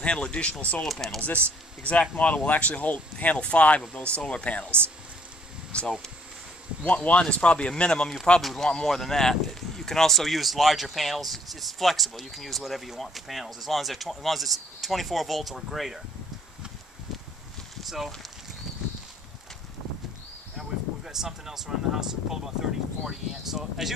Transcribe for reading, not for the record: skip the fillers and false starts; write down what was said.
Handle additional solar panels. This exact model will actually handle 5 of those solar panels. So one is probably a minimum. You probably would want more than that. You can also use larger panels. It's flexible. You can use whatever you want for panels, as long as it's 24 volts or greater. So now we've got something else around the house. We pull about 30 to 40 amps. So as you